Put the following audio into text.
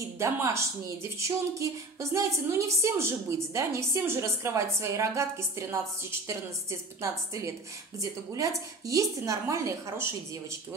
Домашние девчонки, вы знаете, ну не всем же быть, да, не всем же раскрывать свои рогатки с 13, 14, с 15 лет где-то гулять. Есть и нормальные, хорошие девочки.